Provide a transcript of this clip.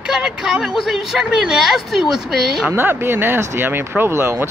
What kind of comment was that? You trying to be nasty with me? I'm not being nasty. I mean, provolone. What's